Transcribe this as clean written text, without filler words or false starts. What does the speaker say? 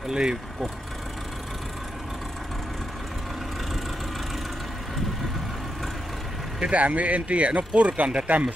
Liikku. Sitä me en tiedä. No purkan tämmöistä.